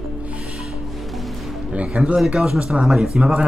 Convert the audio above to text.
El engendro del caos no está nada mal y encima va a ganar.